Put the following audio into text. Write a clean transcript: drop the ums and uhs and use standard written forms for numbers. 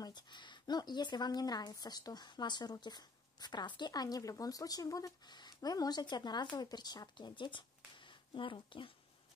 Мыть. Но если вам не нравится, что ваши руки в краске, они в любом случае будут, вы можете одноразовые перчатки одеть на руки.